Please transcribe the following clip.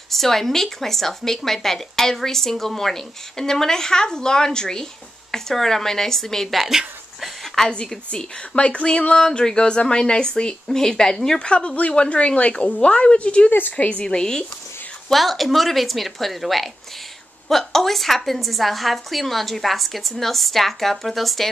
So I make myself make my bed every single morning. And then when I have laundry, I throw it on my nicely made bed. As you can see, my clean laundry goes on my nicely made bed. And you're probably wondering, like, why would you do this, crazy lady? Well, it motivates me to put it away. What always happens is I'll have clean laundry baskets and they'll stack up or they'll stay.